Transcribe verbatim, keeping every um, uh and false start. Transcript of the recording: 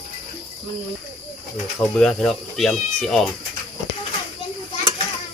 มัน อืมข้าวเบื่อพี่น้องเตรียมสีอ่อม